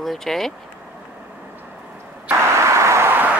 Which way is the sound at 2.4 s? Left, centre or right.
Right.